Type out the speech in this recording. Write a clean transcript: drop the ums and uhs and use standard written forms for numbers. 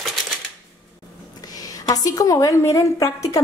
Así como ven, miren, prácticamente.